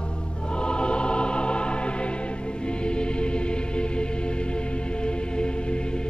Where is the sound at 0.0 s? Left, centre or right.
Left.